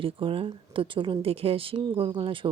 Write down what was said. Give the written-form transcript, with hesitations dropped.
করা। তো চলুন দেখে আসি গোলগলা।